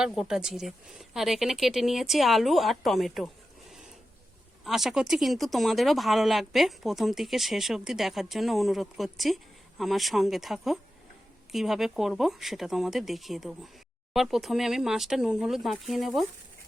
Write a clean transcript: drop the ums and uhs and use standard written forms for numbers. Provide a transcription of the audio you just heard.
আর গোটা জিরে। আর এখানে কেটে নিয়েছি আলু আর টমেটো। আশা করছি কিন্তু তোমাদেরও ভালো লাগবে। প্রথম থেকে শেষ অবধি দেখার জন্য অনুরোধ করছি, আমার সঙ্গে থাকো। কিভাবে করব সেটা তোমাদের দেখিয়ে দেবো। আবার প্রথমে আমি মাছটা নুন হলুদ মাখিয়ে নেব।